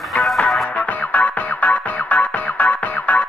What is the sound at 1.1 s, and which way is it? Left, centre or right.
Music, left.